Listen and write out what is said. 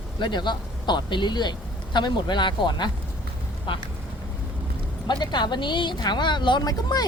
แล้วเดี๋ยวก็ตอดไปเรื่อยๆ ถ้าไม่หมดเวลาก่อนนะ ไป บรรยากาศวันนี้ถามว่าร้อนไหมก็ไม่